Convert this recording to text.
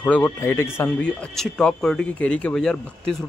थोड़े बहुत टाइट है किसान भाई। अच्छी टॉप क्वालिटी की कैरी के बाजार 32।